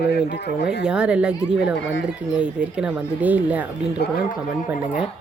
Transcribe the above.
வேண்டிக்கோங்க. யாரெல்லாம் கிரிவலம் வந்திருக்கீங்க, இது வரைக்கும் நான் வந்ததே இல்லை அப்படின்றவங்களாம் கமெண்ட் பண்ணுங்கள்.